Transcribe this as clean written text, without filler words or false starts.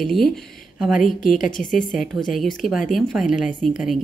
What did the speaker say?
लिए हमारी केक अच्छे से सेट हो जाएगी। उसके बाद ही हम फाइनल आइसिंग करेंगे।